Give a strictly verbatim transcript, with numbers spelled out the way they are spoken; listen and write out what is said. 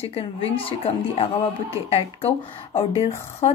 Chicken wings چې کوم دي هغه به پکې add کوو او ډېر ښه.